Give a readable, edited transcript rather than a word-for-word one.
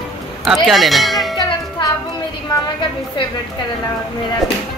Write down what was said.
आप क्या लेना है? फेवरेट कलर था वो मेरी मामा का भी फेवरेट कलर है और मेरा भी।